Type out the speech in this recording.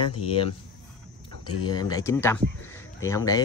Thì em để 900, thì không để.